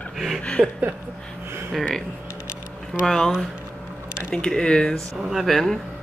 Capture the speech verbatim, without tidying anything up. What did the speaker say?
All right. Well, I think it is eleven.